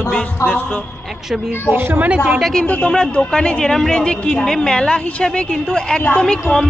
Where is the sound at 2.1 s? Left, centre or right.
Right.